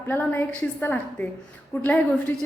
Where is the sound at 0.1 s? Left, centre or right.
Left.